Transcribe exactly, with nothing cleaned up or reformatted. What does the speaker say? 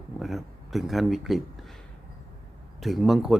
นะครับ ถึงขั้นวิกฤต ถึงบางคน